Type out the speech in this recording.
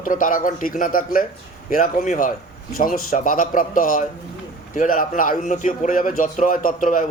তারাগণ ঠিক না থাকলে এরকমই হয়, সমস্যা বাধাপ্রাপ্ত হয়, ঠিক আছে। আর আপনার আয়ুন্নতিও পড়ে যাবে, যত্র হয় তত্র ব্যয়।